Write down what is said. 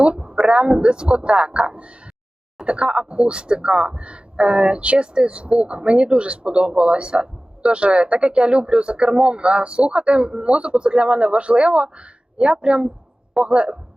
Тут прям дискотека. Така акустика, чистий звук. Мені дуже сподобалося. Тож, так як я люблю за кермом слухати музику, це для мене важливо. Я прям.